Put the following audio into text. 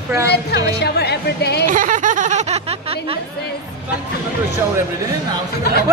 You have to have a shower every day. Linda says. Thank you. I do a shower every day now.